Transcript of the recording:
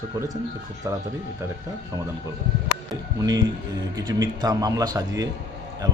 করেছেন যে খুব তাড়াতাড়ি এটার একটা সমাধান করবেন। উনি কিছু মিথ্যা মামলা সাজিয়ে।